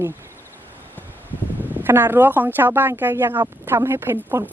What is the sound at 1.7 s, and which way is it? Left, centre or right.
Speech, right.